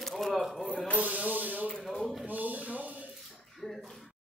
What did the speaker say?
Hold up, hold it, hold it, hold it, hold it, hold it, hold it, hold it. Yeah.